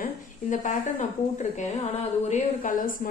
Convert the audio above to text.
இந்த பேட்டர்ன் நான் போட்டிருக்கேன், ஆனால் அது ஒரே ஒரு கலர்ஸ்.